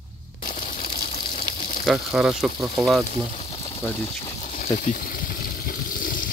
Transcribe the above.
Как хорошо, прохладно водички. Попить.